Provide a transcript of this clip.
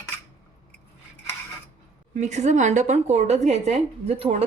मिक्सरचं भांडं पण कोरडंच घ्यायचं आहे. जर थोडं